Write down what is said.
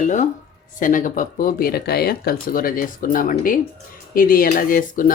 శనగపప్పు బీరకాయ కలుసుకూర చేసుకున్నామండి. ఇది ఎలా చేసుకున్నాం?